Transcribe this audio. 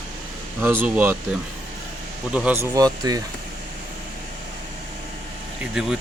Газувати. Буду газувати і дивитися.